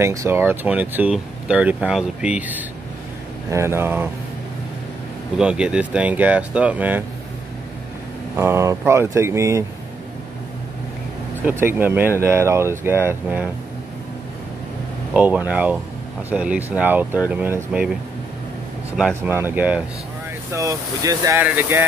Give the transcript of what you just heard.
Tanks are R22, 30 pounds a piece. And we're gonna get this thing gassed up, man. Probably take me, it's gonna take me a minute to add all this gas, man. Over an hour. I said at least an hour, 30 minutes maybe. It's a nice amount of gas. All right, so we just added the gas.